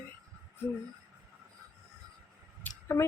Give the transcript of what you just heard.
হুম। আমি।